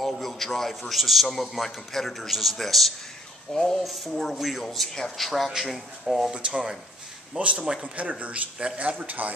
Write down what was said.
All-wheel drive versus some of my competitors is this. All four wheels have traction all the time. Most of my competitors that advertise